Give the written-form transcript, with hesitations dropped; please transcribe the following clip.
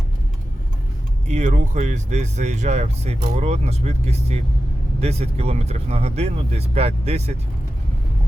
І рухаюсь, десь заїжджаю в цей поворот на швидкості 10 км на годину, десь 5-10.